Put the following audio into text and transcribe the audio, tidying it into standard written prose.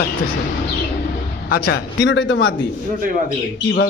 লাগতেছে। আচ্ছা, তিনোটাই তো মাদি। তিনোটাই মাদি ভাই। কিভাবে?